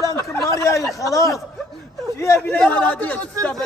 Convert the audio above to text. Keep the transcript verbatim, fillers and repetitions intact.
انكم ما ريايل خلاص. شو يبي لي هالهديه؟